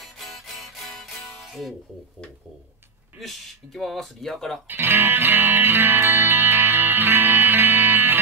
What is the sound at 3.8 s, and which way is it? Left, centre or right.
Speech, centre.